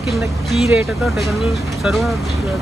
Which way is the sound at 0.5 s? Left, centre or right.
Centre.